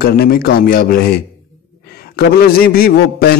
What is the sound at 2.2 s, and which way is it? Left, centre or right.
A man's voice, left.